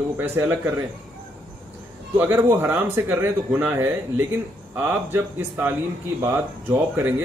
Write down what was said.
वो पैसे अलग कर रहे हैं। तो अगर वो हराम से कर रहे हैं तो गुनाह है, लेकिन आप जब इस तालीम की बात जॉब करेंगे।